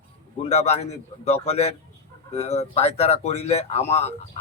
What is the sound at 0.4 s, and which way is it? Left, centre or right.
Speech, left.